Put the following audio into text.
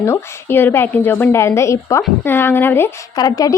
ഈ ഒരു packing job ഉണ്ടായിരുന്നത്. ഇപ്പോൾ അങ്ങനെ അവർ കറക്റ്റായിട്ട്.